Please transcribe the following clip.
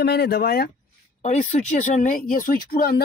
मैंने दबाया और इस सिचुएशन में ये स्विच पूरा अंदर।